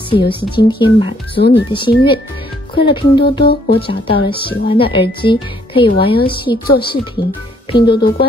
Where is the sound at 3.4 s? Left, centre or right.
Left.